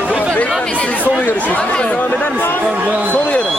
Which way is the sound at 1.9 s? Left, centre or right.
Left.